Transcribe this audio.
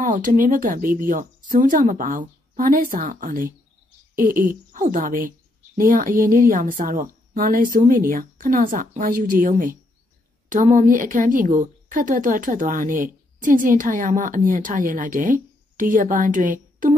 ကိုထမင်းပကံပေးပြီးတော့ဇွန်းကြမပါဘူး။ဘာနဲ့စားအောင်လဲ။အေးအေးဟုတ်သားပဲ။နေရအရင်နေ့တည်းမစားတော့ငါလဲဇွန်းမေ့နေရခဏစငါယူကြည့်ရုံးမယ်။ဒေါ်မော်မြင့်အခန်းပြင်ကိုခက်သွက်သွက်ထွက်သွားတာနဲ့ချင်းချင်းထိုင်ရမှအမြန်ထရဲလိုက်တယ်။ဒီရက်ပိုင်းအတွင်းသူ